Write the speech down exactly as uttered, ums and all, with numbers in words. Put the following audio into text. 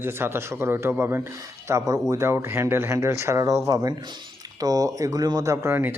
যে ছাতা সহকারে ওইটাও পাবেন। তারপর without handle, handle ছাড়াটাও পাবেন। তো এগুলির মধ্যে আপনারা নিতে।